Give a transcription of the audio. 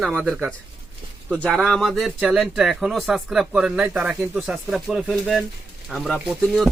আমাদের কাছে। তো যারা আমাদের চ্যানেলটা এখনো সাবস্ক্রাইব করেন নাই তারা কিন্তু সাবস্ক্রাইব করে ফেলবেন। আমরা প্রতিনিয়ত।